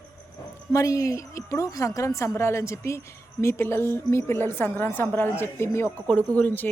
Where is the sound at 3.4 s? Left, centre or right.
Left.